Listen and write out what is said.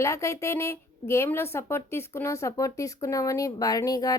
ఎలాగైతేనే గేమ్లో సపోర్ట్ తీసుకున్నావు, సపోర్ట్ తీసుకున్నావని భరణి గారు.